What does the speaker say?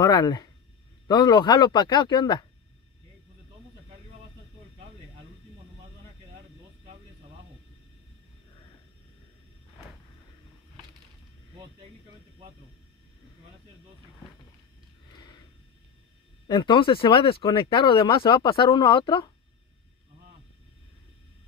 Órale. Entonces lo jalo para acá, ¿o qué onda? Okay, pues de todos modos acá arriba va a estar todo el cable. Al último nomás van a quedar dos cables abajo. Bueno, técnicamente cuatro, porque van a ser dos circuitos. Entonces se va a desconectar lo demás, se va a pasar uno a otro. Ajá.